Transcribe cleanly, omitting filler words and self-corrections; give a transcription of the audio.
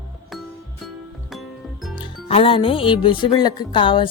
అలానే ఈ బిసిబిళ్ళకి కావాల్సిన